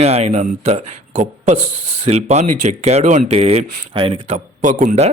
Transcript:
ఆయన అంత గొప్ప శిల్పాన్ని చెక్కాడు అంటే ఆయనకి తప్పకుండా.